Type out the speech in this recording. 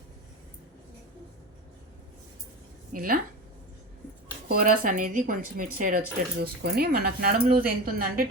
ఇలా కోరాస్ అనేది కొంచెం ఇటు సైడ్ వచ్చేటట్టు చూసుకొని మనకు నడుము లూజ్ ఎంత ఉందంటే